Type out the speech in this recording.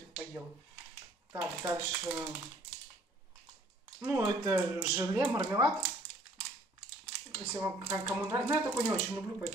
Поел. Так, дальше. Ну, это желе, мармелад. Если вам кому нравится. Ну, я такой не очень люблю, поэтому.